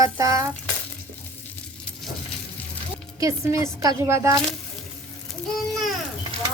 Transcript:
পাতা, কিশমিশ, কাজু বাদাম।